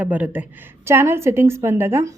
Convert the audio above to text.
ಬರುತ್ತೆ. Channel settings ಬಂದಾಗ.